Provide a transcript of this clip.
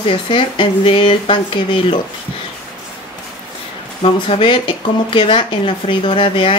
De hacer del panqué de elote. Vamos a ver cómo queda en la freidora de